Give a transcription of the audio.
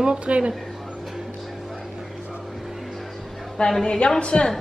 Optreden. Bij meneer Jansen.